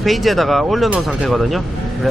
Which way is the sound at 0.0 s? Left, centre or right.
Centre.